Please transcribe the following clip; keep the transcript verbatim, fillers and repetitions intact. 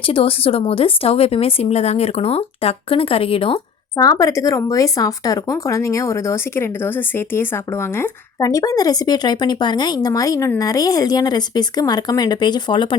வச்சு தோசை சுடும் போது ஸ்டவ் எப்பயுமே சிம்மில் தாங்க இருக்கணும், டக்குன்னு கருகிடும். சாப்பிட்றதுக்கு ரொம்பவே சாஃப்டாக இருக்கும். குழந்தைங்க ஒரு தோசைக்கு ரெண்டு தோசை சேர்த்தியே சாப்பிடுவாங்க. கண்டிப்பாக இந்த ரெசிபியை ட்ரை பண்ணி பாருங்கள். இந்த மாதிரி இன்னும் நிறைய ஹெல்த்தியான ரெசிபிஸ்க்கு மறக்காமல் என்னோட பேஜை ஃபாலோ பண்ணி.